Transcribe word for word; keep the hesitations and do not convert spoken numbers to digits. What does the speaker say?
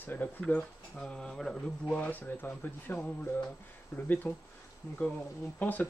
La couleur, euh, voilà, le bois, ça va être un peu différent, le, le béton. Donc on, on pense.